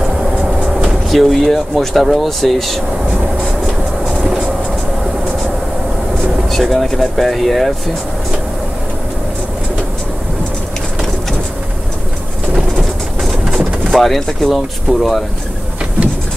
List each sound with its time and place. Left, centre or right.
0.8 s speech: centre
6.5 s speech: centre
13.2 s train: centre
13.9 s speech: centre